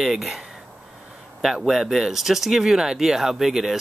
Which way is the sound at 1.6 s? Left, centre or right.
Centre.